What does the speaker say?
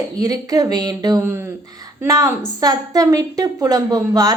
இருக்க வேண்டும். நாம் சத்தமிட்டு புலம்பும்.